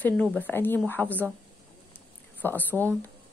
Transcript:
في النوبة في أنهي محافظة؟ في أسوان.